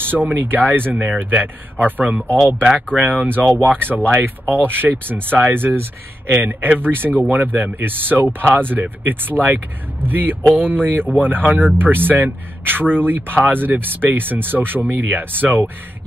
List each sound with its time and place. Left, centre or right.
0.0 s speech: right
0.9 s speech: centre
1.3 s speech: right
3.3 s speech: right